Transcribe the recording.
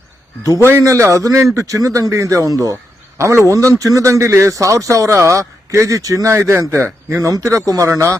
ದುಬೈನಲ್ಲಿ 18 ಚಿನ್ನದ ಅಂಗಡಿ ಇದೆ ಒಂದು. ಆಮೇಲೆ ಒಂದೊಂದು ಚಿನ್ನದ ಅಂಗಡಿಲಿ ಸಾವಿರ ಸಾವಿರ ಕೆಜಿ ಚಿನ್ನ ಇದೆ ಅಂತೆ. ನೀವು ನಂಬ್ತೀರಾ ಕುಮಾರಣ್ಣ?